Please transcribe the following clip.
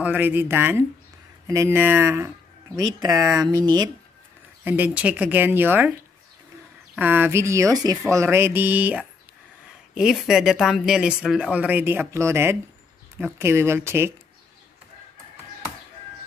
Already done. And then wait a minute and then check again your videos if the thumbnail is already uploaded. Okay, we will check.